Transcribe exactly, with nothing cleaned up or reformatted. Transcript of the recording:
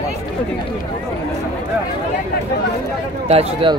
Taisudal.